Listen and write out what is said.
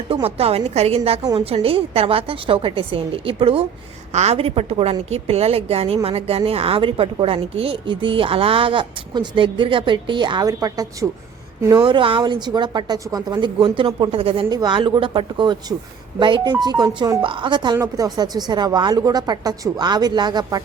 మొత్తం అవన్నీ కరిగిన దాకా ఉంచండి. తర్వాత స్టవ్ కట్టేసేయండి. ఇప్పుడు ఆవిరి పట్టుకోవడానికి పిల్లలకి కానీ మనకు కానీ ఆవిరి పట్టుకోవడానికి ఇది అలాగా కొంచెం దగ్గరగా పెట్టి ఆవిరి పట్టచ్చు. నోరు ఆవలించి కూడా పట్టచ్చు. కొంతమంది గొంతు నొప్పి ఉంటుంది కదండి, వాళ్ళు కూడా పట్టుకోవచ్చు. బయట నుంచి కొంచెం బాగా తలనొప్పితో వస్తారు చూసారా, వాళ్ళు కూడా పట్టచ్చు ఆవిరిలాగా.